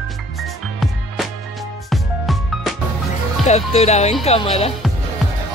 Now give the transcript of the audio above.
Capturado en cámara.